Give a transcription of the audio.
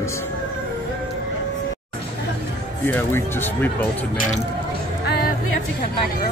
Yeah, we bolted, man. We have to come back.